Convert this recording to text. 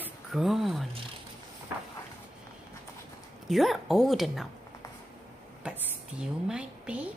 Grown. You're older now, but still my baby.